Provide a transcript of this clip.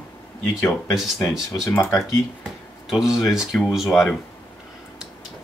E aqui, ó, persistente. Se você marcar aqui, todas as vezes que o usuário